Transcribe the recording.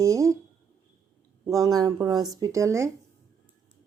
গঙ্গারামপুর হসপিটালে।